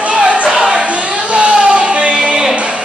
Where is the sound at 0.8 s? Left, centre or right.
Right.